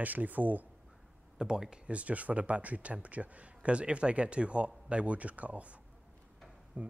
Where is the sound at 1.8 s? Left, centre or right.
Right.